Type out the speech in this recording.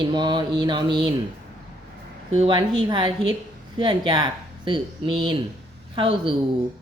มออีนอมีน คือวันที่พระอาทิตย์เคลื่อนจากสึมีนเข้าสู่